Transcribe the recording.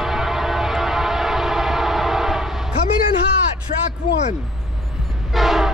Coming in hot, track one.